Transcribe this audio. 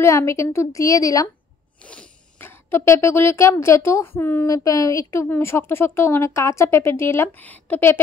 আমি কিন্তু দিয়ে দিলাম। তো পেঁপেগুলিকে যেহেতু একটু শক্ত শক্ত মানে কাঁচা পেঁপে দিলাম, তো পেঁপে।